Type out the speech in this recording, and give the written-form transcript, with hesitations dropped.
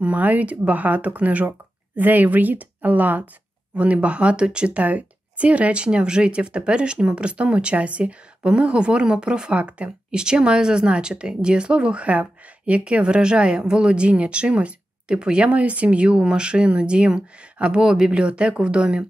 мають багато книжок. They read a lot. Вони багато читають. Ці речення вжиті в теперішньому простому часі, бо ми говоримо про факти. І ще маю зазначити, дієслово have, яке виражає володіння чимось, типу я маю сім'ю, машину, дім або бібліотеку в домі.